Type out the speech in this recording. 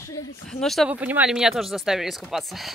Ну, чтобы вы понимали, меня тоже заставили искупаться.